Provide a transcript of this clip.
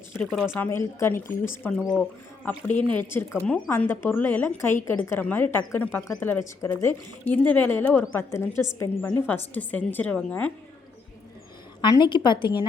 வச்சுருக்குறோம், சமையலுக்கு அன்றைக்கி யூஸ் பண்ணுவோம் அப்படின்னு வச்சுருக்கோமோ அந்த பொருளை எல்லாம் கைக்கு எடுக்கிற மாதிரி டக்குன்னு பக்கத்தில் வச்சுக்கிறது. இந்த வேலையெல்லாம் ஒரு 10 நிமிஷம் ஸ்பெண்ட் பண்ணி ஃபஸ்ட்டு செஞ்சிருவேங்க. அன்னைக்கு பார்த்தீங்கன்னா.